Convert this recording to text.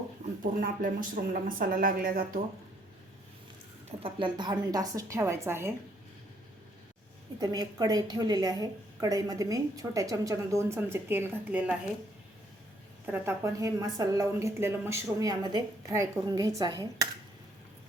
आणि पूर्ण आपल्या मशरूमला मसाला लागला जातो. आता आपल्याला 10 मिनटं असंच ठेवायचं आहे. इथं मी एक कढई ठेवलेली आहे. कढईमध्ये मी छोट्या चमच्यानं 2 चमचे तेल घातलेलं आहे. तर आता आपण हे मसाला लावून घेतलेलं मशरूम यामध्ये फ्राय करून घ्यायचं आहे.